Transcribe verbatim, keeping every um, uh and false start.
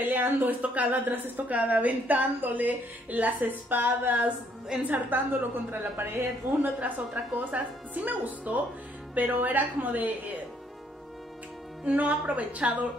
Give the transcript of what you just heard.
Peleando estocada tras estocada, aventándole las espadas, ensartándolo contra la pared, una tras otra cosa. Sí me gustó, pero era como de... Eh, no aprovechado.